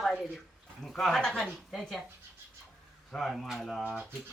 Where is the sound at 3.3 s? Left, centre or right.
Centre.